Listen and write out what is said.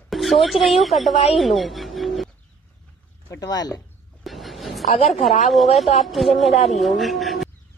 सोच रही हूँ कटवा ही लूँ। कटवा ले। अगर खराब हो गए तो आपकी जिम्मेदारी होगी।